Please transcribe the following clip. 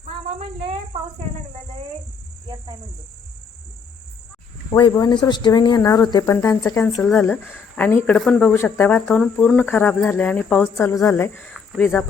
मामा म्हणले पाऊस यायला लागलेला, येत नाही म्हणले. वैभव आणि सृष्टीबहीण येणार होते, पण त्यांचं कॅन्सल झालं. आणि इकडं पण बघू शकता, वातावरण पूर्ण खराब झालं आहे आणि पाऊस चालू झाला आहे. विजा.